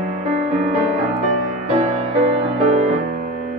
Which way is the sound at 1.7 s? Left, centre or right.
Right.